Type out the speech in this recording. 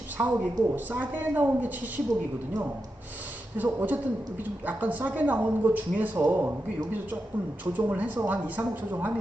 14억이고 싸게 나온 게 70억이거든요. 그래서 어쨌든 여기 좀 약간 싸게 나온 것 중에서 여기서 조금 조정을 해서 한 2, 3억 조정하면.